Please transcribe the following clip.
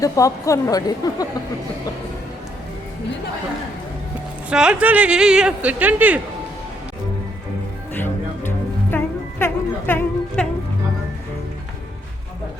ಇದು ಪಾಪ್ಕಾರ್ನ್ ನೋಡಿ. ಸಾಲ್ತಲ್ಲಿ ಕಿಟ್ಟಂಟಿ. Tang, tang, tang, tang.